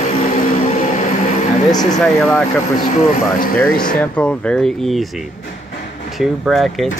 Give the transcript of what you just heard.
Now this is how you lock up a school bus. Very simple, very easy. Two brackets.